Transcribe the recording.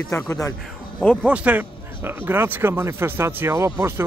I tako dalje. Ovo postaje gradska manifestacija, ovo postaje